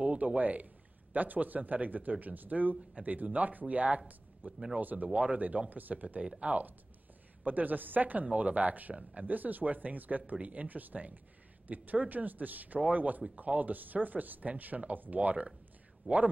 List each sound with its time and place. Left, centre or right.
0.0 s a sound: right
0.4 s speech: right
4.5 s speech: centre
4.7 s speech: right
6.5 s speech: right
7.4 s speech: right
8.3 s speech: right
14.7 s speech: centre
15.1 s speech: right